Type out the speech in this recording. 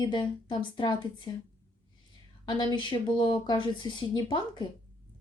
Там стратиться. А нам іще було, кажуть, сусідні панки?